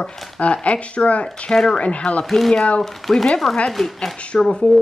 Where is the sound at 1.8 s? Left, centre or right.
Left.